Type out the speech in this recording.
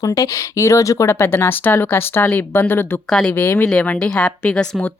ఈ రోజు కూడా పెద్ద నష్టాలు, కష్టాలు, ఇబ్బందులు, దుఃఖాలు ఇవేమీ లేవండి. హ్యాపీగా స్మూత్.